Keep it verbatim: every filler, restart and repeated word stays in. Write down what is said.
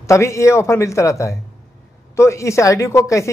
तभी ये ऑफर मिलता रहता है। तो इस आईडी को कैसे।